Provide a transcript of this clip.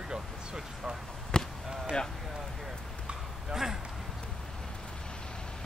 We go. Let's switch. All right. Yeah. Let me go here. Yep.